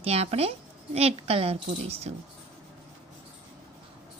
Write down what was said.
ત્યાં આપણે red colour પૂરીશું.